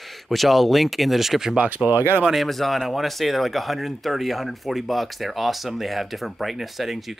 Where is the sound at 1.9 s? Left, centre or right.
Right.